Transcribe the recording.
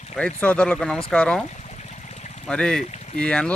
రైతు సోదరులకు నమస్కారం. మరి ఈ ఎండల